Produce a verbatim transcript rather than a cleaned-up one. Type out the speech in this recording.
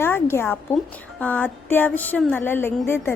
ഗ്യാപ്പും അത്യാവശ്യം നല്ല ലെങ്തിൽ തന്നെ.